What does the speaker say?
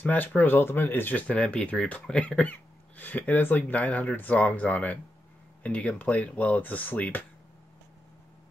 Smash Bros. Ultimate is just an MP3 player. It has like 900 songs on it, and you can play it while it's asleep.